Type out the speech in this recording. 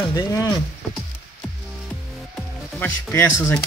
Veio umas peças aqui.